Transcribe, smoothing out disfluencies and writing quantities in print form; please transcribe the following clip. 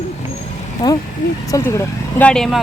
हं? चल तिकडं, गाडी आहे माग.